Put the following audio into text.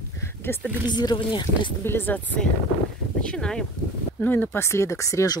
Для стабилизирования, для стабилизации. Начинаем. Ну и напоследок срежу.